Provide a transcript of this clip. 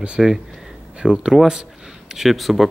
Jisai filtruos. Šiaip su